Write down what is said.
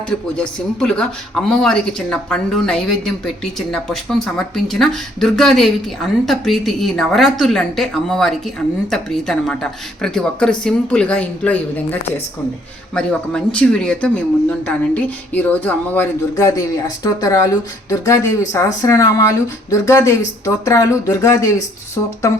పూజ సింపుల్గా అమ్మవారికి చిన్న పండు నైవేద్యం పెట్టి చిన్న పుష్పం సమర్పించిన దుర్గాదేవికి అంత ప్రీతి. ఈ నవరాత్రులు అంటే అమ్మవారికి అంత ప్రీతి అనమాట. ప్రతి ఒక్కరు సింపుల్గా ఇంట్లో ఈ విధంగా చేసుకోండి. మరి ఒక మంచి వీడియోతో మేము ముందుంటానండి. ఈరోజు అమ్మవారి దుర్గాదేవి అష్టోత్తరాలు, దుర్గాదేవి సహస్రనామాలు, దుర్గాదేవి స్తోత్రాలు, దుర్గాదేవి సూక్తం.